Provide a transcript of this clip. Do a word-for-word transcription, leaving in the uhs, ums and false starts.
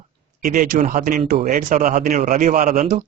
ಇದೇ ಜೂನ್ ಹದಿನೆಂಟು ಎರಡ್ ಸಾವಿರದ ಹದಿನೇಳು ರವಿವಾರದಂದು.